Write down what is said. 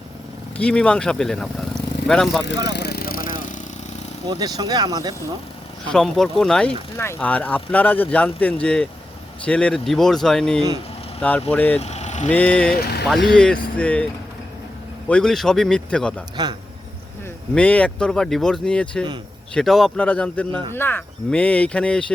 কি মীমাংসা পেলেন আপনারা ম্যাডাম? ভাবলেন ভালো করে দিল, মানে ওদের সঙ্গে আমাদের কোনো সম্পর্ক নাই। নাই। আর আপনারা যে জানতেন যে ছেলের ডিভোর্স হয়নি, তারপরে মেয়ে পালিয়ে এসছে, ওইগুলি সবই মিথ্যে কথা। হ্যাঁ। মেয়ে একতরফা ডিভোর্স নিয়েছে, সেটাও আপনারা জানতেন না। না। মেয়ে এইখানে এসে।